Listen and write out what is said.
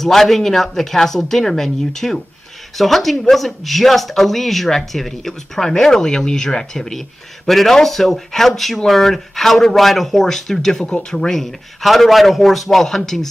Livening up the castle dinner menu too. So hunting wasn't just a leisure activity. It was primarily a leisure activity, but it also helped you learn how to ride a horse through difficult terrain, how to ride a horse while hunting.